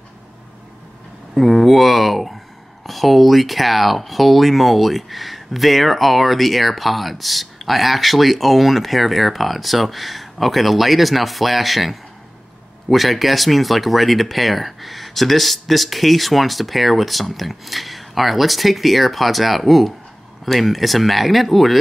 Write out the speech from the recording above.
Whoa. Holy cow. Holy moly. There are the AirPods. I actually own a pair of AirPods. So, okay, the light is now flashing, which I guess means like ready to pair. So this case wants to pair with something. All right, let's take the AirPods out. Ooh, it's a magnet? Ooh, it